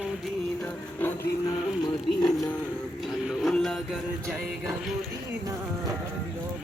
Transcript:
Medina, Medina, Medina, ভালো লাগার জায়গা মদিনা।